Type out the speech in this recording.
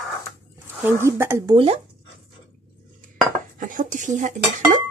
هنجيب بقى البوله هنحط فيها اللحمة.